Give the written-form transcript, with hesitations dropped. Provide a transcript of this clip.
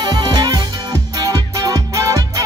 (no speech)